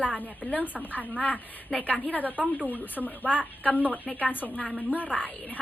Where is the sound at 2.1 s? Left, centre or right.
Left.